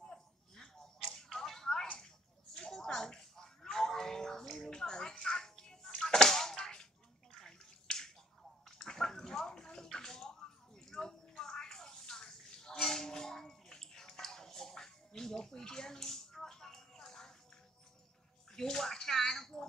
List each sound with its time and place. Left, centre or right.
1.1 s a sound: centre
5.1 s music: left
5.4 s music: centre
5.9 s whip: centre
7.3 s bathtub: centre
10.9 s a sound: centre
18.5 s bathtub: centre